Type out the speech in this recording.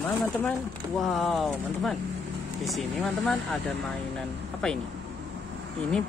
Teman-teman, wow, teman-teman. Di sini teman-teman ada mainan apa ini? Ini